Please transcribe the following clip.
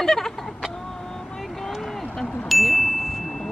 Oh my God. ¿Cuántos años?